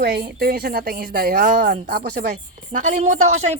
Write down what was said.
Anyway, ito yung isa nating isda. Yan. Tapos sabay, nakalimutan ko siya.